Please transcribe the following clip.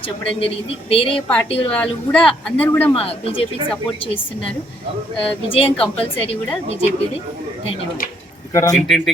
చెప్పడం జరిగింది. వేరే పార్టీ వాళ్ళు కూడా అందరూ కూడా మా బీజేపీకి సపోర్ట్ చేస్తున్నారు. విజయం కంపల్సరీ కూడా బీజేపీది. ధన్యవాదాలు. ఇంటింటి.